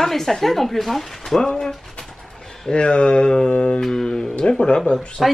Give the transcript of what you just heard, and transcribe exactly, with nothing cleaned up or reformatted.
Ah, mais ça t'aide en plus, hein. Ouais, ouais. Et, euh... et voilà, bah tout ça.